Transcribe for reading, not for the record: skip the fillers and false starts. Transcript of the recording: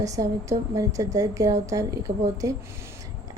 భాగస్వామితో మరింత దగ్గర అవుతారు. ఇకపోతే.